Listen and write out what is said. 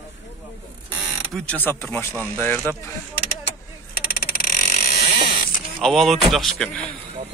Бүт жасаптыр машинаны даярдап. Абалы өтө жакшы экен.